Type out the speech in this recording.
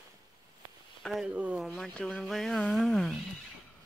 아이고, 엄마한테 오는 거야.